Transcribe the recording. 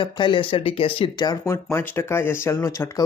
નેફથાઇલ acetic acid 4.5% એસએલનો છંટકાવ.